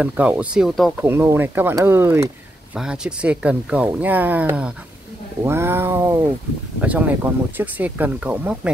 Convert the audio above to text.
Cần cẩu siêu to khổng lồ này các bạn ơi. Ba chiếc xe cần cẩu nha. Wow. Ở trong này còn một chiếc xe cần cẩu móc này.